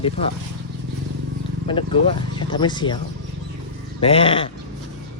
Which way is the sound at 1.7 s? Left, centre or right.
Centre.